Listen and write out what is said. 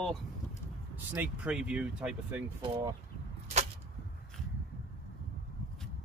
Sneak preview type of thing for.